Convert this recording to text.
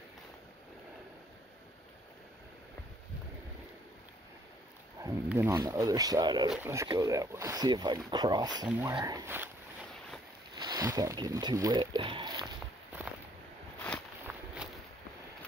I haven't been on the other side of it. Let's go that way. See if I can cross somewhere without getting too wet.